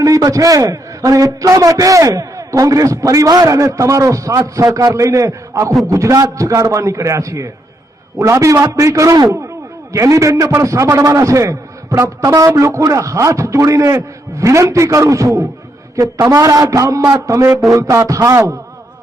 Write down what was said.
નહીં બચે. અને એટલા માટે કોંગ્રેસ પરિવાર અને તમારો સાથ સહકાર લઈને આખું ગુજરાત જગાડવા નીકળ્યા છીએ. હું લાંબી વાત નહીં કરું, ગેનીબેનને પણ સાંભળવાના છે, પણ આ તમામ લોકોને હાથ જોડીને વિનંતી કરું છું કે તમારા ગામમાં તમે બોલતા થાવ.